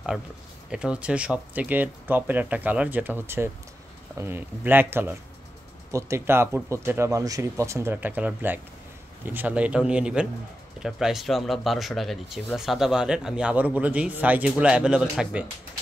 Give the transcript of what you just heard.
আর এটা হচ্ছে সব থেকে টপের একটা কালার, যেটা হচ্ছে ব্ল্যাক কালার। প্রত্যেকটা আপুর, প্রত্যেকটা মানুষেরই পছন্দের একটা কালার ব্ল্যাক। ইনশাল্লাহ এটাও নিয়ে নেবেন। এটার প্রাইসটাও আমরা 1200 টাকা দিচ্ছি। এগুলো সাদাবাহারের। আমি আবারও বলে দিই, সাইজ এগুলো অ্যাভেলেবেল থাকবে।